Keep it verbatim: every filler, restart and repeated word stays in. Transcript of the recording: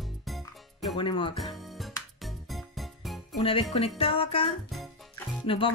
Lo ponemos acá. Una vez conectado acá, nos vamos.